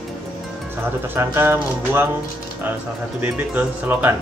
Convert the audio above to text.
Salah satu tersangka membuang salah satu BB ke selokan.